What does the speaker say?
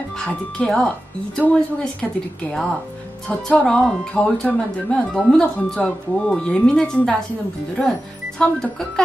Body care 2종을 소개시켜 드릴게요. 저처럼 겨울철만 되면 너무나 건조하고 예민해진다 하시는 분들은 처음부터 끝까지.